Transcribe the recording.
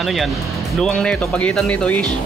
Ano yan, luwang nito, pagitan nito is